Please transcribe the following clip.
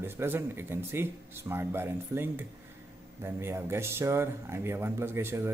Is present. You can see smart bar and Flink. Then we have gesture, and we have OnePlus gestures.